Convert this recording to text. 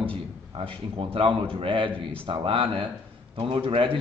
Encontrar o Node-RED, instalar, né? Então o Node-RED.